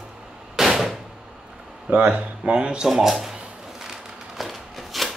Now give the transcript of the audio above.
Rồi, món số 1.